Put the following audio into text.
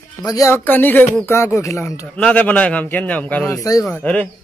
बगिया हक्का नहीं खाइबू, कहाँ को खिलाम? अपना से बनाए खाम, केन जाम कारो। हाँ, सही बात। अरे।